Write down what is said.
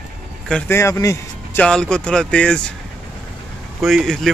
करते हैं अपनी चाल को थोड़ा तेज़, कोई।